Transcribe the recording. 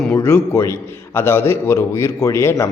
முழு கோழி, அதாவது ஒரு உயிர் கோழியை நம்ம.